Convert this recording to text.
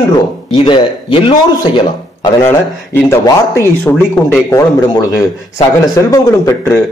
இத எல்லோரும் செய்யலாம். அதனால இந்த வார்த்தையை சொல்லிக்கொண்டே கோலமிடும் பொழுது சகல செல்வங்களும் பெற்று.